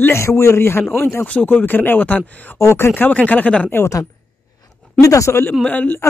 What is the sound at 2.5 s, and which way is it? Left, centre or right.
Speech, left.